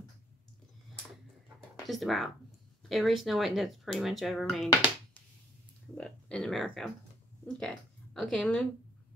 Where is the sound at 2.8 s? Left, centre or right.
Centre.